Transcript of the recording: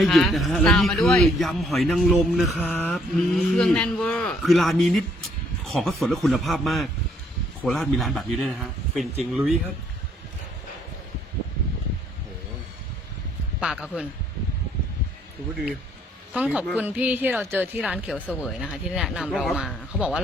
ไม่หยุดนะฮะและ ตาม นี่ มาด้วย คือยำหอยนางรมนะครับนี่ เครื่องแน่นเวอร์ คือร้านนี้นี่ของเขาสดและคุณภาพมาก โคราชมีร้านแบบนี้ด้วยนะฮะเป็นจริงลุยครับ ปากค่ะคุณ ถือว่าดี ต้องขอบคุณพี่ที่เราเจอที่ร้านเขียวเสวยนะคะ ที่แนะนำเรามา เขาบอกว่า